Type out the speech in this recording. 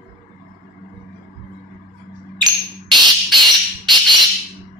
(no speech)